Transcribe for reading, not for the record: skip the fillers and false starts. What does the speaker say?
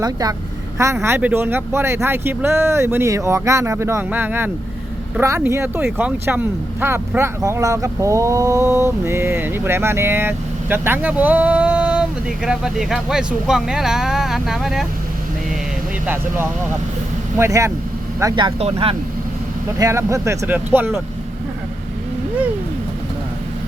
หลังจากห่างหายไปโดนครับบ่ได้ถ่ายคลิปเลยมื้อนี้ออกงานครับพี่น้องมางาน ร้านเฮียตุ้ยของชำท่าพระของเราครับผมนี่มีผู้ใดมาเนี่ยจัดตังครับผมสวัสดีครับสวัสดีครับไว้สู่กล้องเนี้ยล่ะอันหนามาเนี่ยนี่มือตาสลองครับมวยแทนหลังจากตนหัน รถแทนลำเพื่อเตยเสด็จทวนรถ